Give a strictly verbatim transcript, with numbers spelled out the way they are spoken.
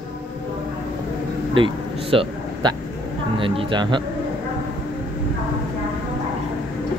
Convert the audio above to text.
绿色带，行人机站。